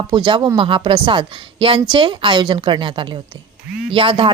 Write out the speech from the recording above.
पूजा व महाप्रसाद यांचे आयोजन करण्यात आले होते. या.